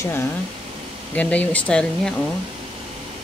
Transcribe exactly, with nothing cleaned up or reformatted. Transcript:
Siya. Ganda yung style niya, oh.